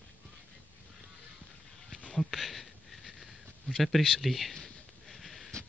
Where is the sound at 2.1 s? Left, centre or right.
Centre.